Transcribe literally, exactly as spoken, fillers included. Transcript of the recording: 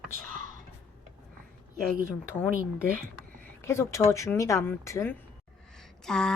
자, 야, 이게 지금 덩어리인데 계속 저어줍니다. 아무튼 자.